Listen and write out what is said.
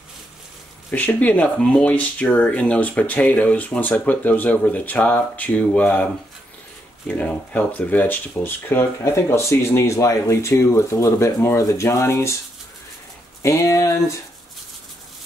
There should be enough moisture in those potatoes once I put those over the top to, you know, help the vegetables cook. I think I'll season these lightly too with a little bit more of the Johnny's. And